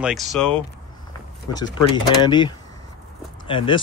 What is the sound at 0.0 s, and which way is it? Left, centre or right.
Speech, centre.